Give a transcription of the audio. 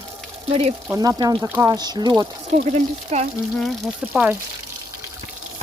Смотри, Вона прям така аж лёд. Сколько там песка. Угу, насипай.